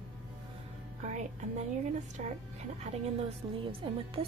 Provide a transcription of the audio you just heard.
All right, and then you're gonna start kind of adding in those leaves. And with this